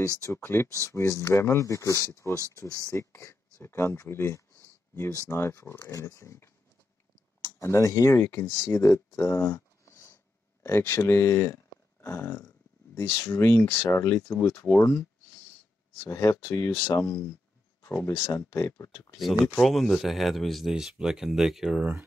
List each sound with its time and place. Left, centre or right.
0.4 s speech: left
10.6 s speech: left
14.4 s speech: left
16.0 s speech: left
19.1 s speech: centre